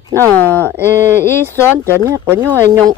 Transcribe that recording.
Nó ít xoắn cho nên có nhiều nhung.